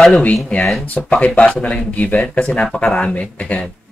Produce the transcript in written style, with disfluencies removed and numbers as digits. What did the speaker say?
Following, ayan. So, pakibasa na lang yung given kasi napakarami. Ayan.